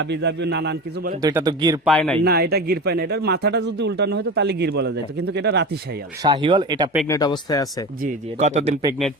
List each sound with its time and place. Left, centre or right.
0.0 s speech: right
1.2 s speech: centre
1.8 s speech: centre
2.2 s speech: right
6.2 s speech: centre
7.1 s speech: centre
8.0 s speech: right